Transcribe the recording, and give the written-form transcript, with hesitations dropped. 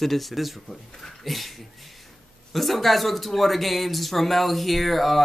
It is recording. What's up, guys? Welcome to Water Games. It's Romel here.